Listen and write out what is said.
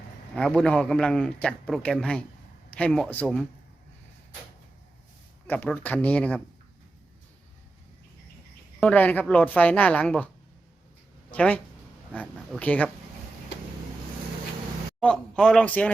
บุญหอกำลังจัดโปรแกรมให้เหมาะสม กับรถคันนี้นะครับ อะไรนะครับโหลดไฟหน้าหลังบ่ ใช่ไหม โอเคครับ ฮอลองเสียง